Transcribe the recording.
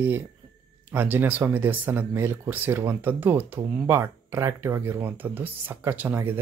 ಆಂಜನೇಯ ಸ್ವಾಮಿ ದೇವಸ್ಥಾನದ ಮೇಲೆ ಕೂರಿಸಿರುವಂಥದ್ದು ತುಂಬ ಅಟ್ರಾಕ್ಟಿವ್ ಆಗಿರುವಂಥದ್ದು, ಸಖತ್ ಚೆನ್ನಾಗಿದೆ.